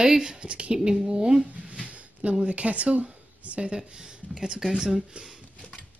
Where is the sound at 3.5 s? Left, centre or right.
Right.